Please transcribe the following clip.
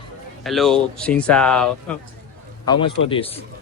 Hello, Xin chào. How much for this?